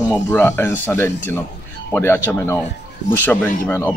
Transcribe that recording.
Ahummɔborɔ a ɛnsa da nti no, wɔde akyɛ me no. Bishop Benjamin.